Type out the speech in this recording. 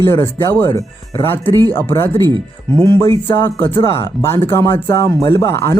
रस्त्यावर रात्री अपरात्री मुंबईचा कचरा, बांधकामाचा मलबा आणून.